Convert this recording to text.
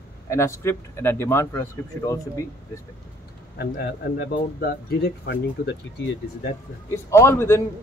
And our script and our demand for our script should also be respected. And about the direct funding to the TTAADC, that it's all within